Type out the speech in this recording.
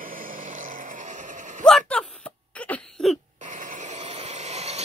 What the fuck?